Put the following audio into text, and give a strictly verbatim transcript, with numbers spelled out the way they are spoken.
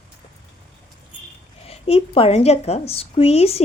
ഈ പഴഞ്ചക്ക സ്ക്വീസ്.